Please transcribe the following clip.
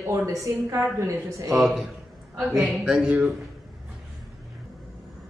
Or the SIM card, you need to say. Okay. Okay. Thank you.